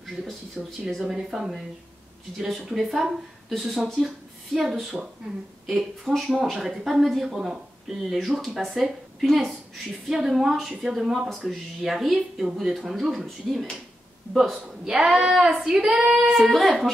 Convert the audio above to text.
Je sais pas si c'est aussi les hommes et les femmes, mais je dirais surtout les femmes, de se sentir fière de soi. Et franchement, j'arrêtais pas de me dire pendant les jours qui passaient, punaise, je suis fière de moi, je suis fière de moi parce que j'y arrive. Et au bout des 30 jours, je me suis dit, mais boss quoi. Yes, you did it! C'est vrai, franchement.